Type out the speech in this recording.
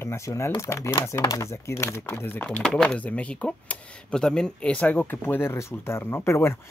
Internacionales también hacemos desde aquí, desde Comicueva, desde México, pues también es algo que puede resultar, ¿no? Pero bueno,